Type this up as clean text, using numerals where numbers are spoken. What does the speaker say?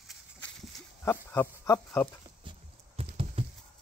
Hop, hop, hop, hop.